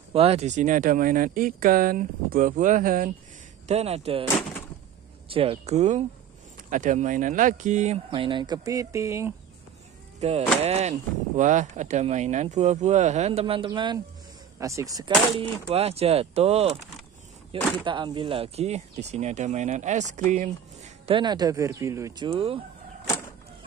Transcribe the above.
Wah, di sini ada mainan ikan, buah-buahan, dan ada jagung. Ada mainan lagi, mainan kepiting. Keren. Wah, ada mainan buah-buahan teman-teman. Asik sekali. Wah, jatuh. Yuk kita ambil lagi. Di sini ada mainan es krim dan ada Barbie lucu.